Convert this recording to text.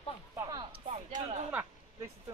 棒，珍珠呢？类似。